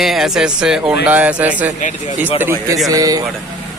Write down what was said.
SS Honda SS इस तरीके से।